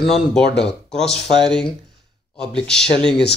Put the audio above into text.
Lebanon border, cross-firing oblique shelling is